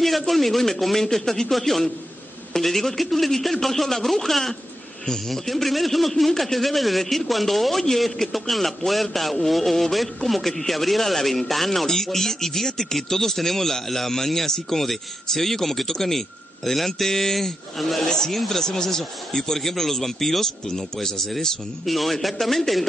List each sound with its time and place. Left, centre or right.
0.3 s a man's voice: centre
1.5 s a man's voice: centre
18.0 s speech: centre
18.3 s a man's voice: centre
18.6 s speech: centre
21.8 s a man's voice: centre